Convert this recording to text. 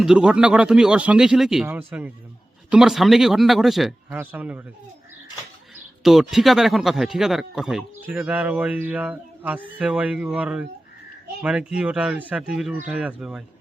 দুর্ঘটনা ঘটা তুমি ওর সঙ্গেই ছিলে কি? আমার সঙ্গে ছিলাম। তোমার সামনে কি ঘটনা ঘটেছে? হ্যাঁ, সামনে ঘটেছে। তো ঠিকাদার এখন কোথায়? ঠিকাদার কোথায়? ঠিকাদার ওই আসছে, ওই ওর মানে কি ওটা সার্টিফিকেট উঠাই আসবে ভাই।